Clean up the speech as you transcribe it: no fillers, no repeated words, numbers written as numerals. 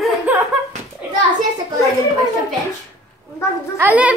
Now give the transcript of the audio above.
Teraz jeszcze kolejny 25. Dawid, zostań. Ale